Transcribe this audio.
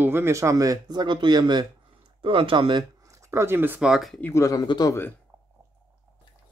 Wymieszamy, zagotujemy, wyłączamy, sprawdzimy smak i gulasz mamy gotowy.